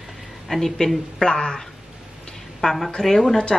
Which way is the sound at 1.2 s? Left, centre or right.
Centre.